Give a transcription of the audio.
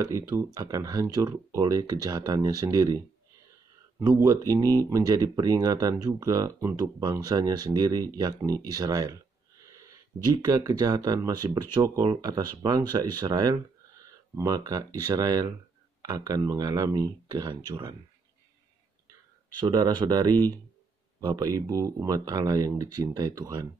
Itu akan hancur oleh kejahatannya sendiri. Nubuat ini menjadi peringatan juga untuk bangsanya sendiri, yakni Israel. Jika kejahatan masih bercokol atas bangsa Israel, maka Israel akan mengalami kehancuran. Saudara-saudari, Bapak Ibu, umat Allah yang dicintai Tuhan.